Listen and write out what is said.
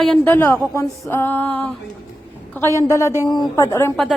Kakayan da la, kakayan da la deng reng padala.